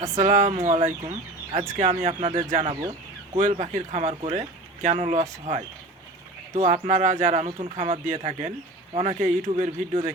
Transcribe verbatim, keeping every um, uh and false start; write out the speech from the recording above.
আসসালামু আলাইকুম। আজকে আমি আপনাদের জানাবো কোয়েল পাখির খামার করে কেন লস হয়। তো আপনারা যারা নতুন খামার দিয়ে থাকেন, অনেকে ইউটিউবের ভিডিও দেখে।